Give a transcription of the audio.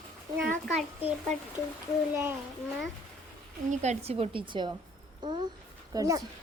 ഞാൻ കട്ടി പറ്റിക്കൂലേ? ഇനി കടിച്ച് പൊട്ടിച്ചോ? കടിച്ച്.